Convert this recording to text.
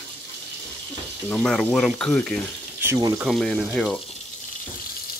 No matter what I'm cooking, she want to come in and help.